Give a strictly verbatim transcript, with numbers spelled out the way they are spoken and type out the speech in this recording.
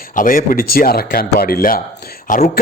അവയെ പിടിച്ച് അറക്കാൻ പാടില്ല. അറുക്ക.